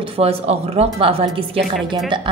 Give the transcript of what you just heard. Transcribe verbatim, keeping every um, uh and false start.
Foiz og'irroq va avvalgisiga qaraganda.